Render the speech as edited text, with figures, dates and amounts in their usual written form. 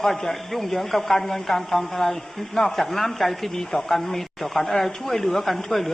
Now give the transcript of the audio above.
ค่อยจะยุ่งเหยิงกับการเงินการทองอะไรนอกจากน้ำใจที่มีต่อกันมีต่อกันอะไรช่วยเหลือกันช่วยเหลือ